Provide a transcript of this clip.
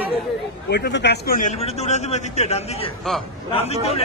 ওইটা তো কাজ করেনি, এলিভেটর উঠে যাবে এদিক দিয়ে, ডান দিকে। হ্যাঁ। ডান দিক দিয়ে।